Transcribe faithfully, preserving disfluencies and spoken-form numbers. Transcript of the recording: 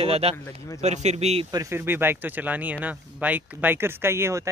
ज़्यादा, पर फिर भी पर फिर भी बाइक तो चलानी है ना। बाइक बाइकर्स का ये होता है।